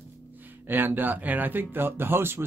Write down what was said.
And I think the host was.